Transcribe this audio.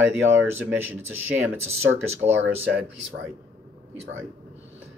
The auditor's admission. It's a sham. It's a circus, Gallardo said. He's right. He's right.